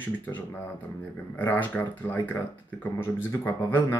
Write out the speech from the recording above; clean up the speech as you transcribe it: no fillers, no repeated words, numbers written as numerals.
Musi być to żadna tam, nie wiem, rashguard, lycra, tylko może być zwykła bawełna.